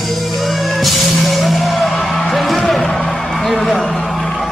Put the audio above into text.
Thank you. Thank you for that.